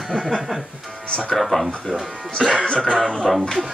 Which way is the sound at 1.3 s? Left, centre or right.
Centre.